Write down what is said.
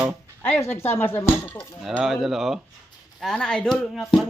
Ayos nagsama sa mga tutok. Ano, idol, oh. Ana idol nga pang.